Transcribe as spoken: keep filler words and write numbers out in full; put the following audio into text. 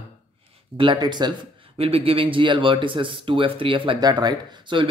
Glut itself. We'll be giving G L vertices two F, three F like that, right? So we'll